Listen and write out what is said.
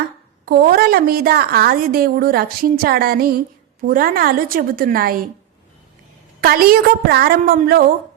కోరల మీద ఆదిదేవుడు రక్షించాడని పురాణాలు చెబుతున్నాయి. కలియుగ ప్రారంభంలో.